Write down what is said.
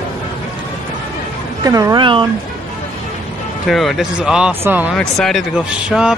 Looking around. Dude, this is awesome. I'm excited to go shop.